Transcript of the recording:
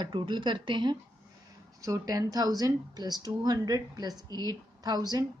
Total करते हैं। So 10,000 plus 200 plus 8,000।